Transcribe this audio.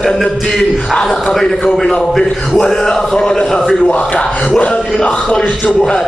أن الدين علاقة بينك وبين ربك ولا أثر لها في الواقع، وهذه من أخطر الشبهات.